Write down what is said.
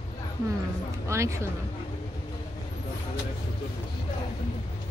অনেক সুন্দর।